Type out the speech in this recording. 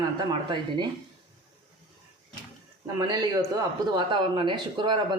ಅಂತ ಮಾಡ್ತಾಯಿದ್ದೀನಿ. ನಮ್ಮ ಮನೇಲಿ ಇವತ್ತು ಹಬ್ಬದ ವಾತಾವರಣನೇ. ಶುಕ್ರವಾರ ಬಂದು.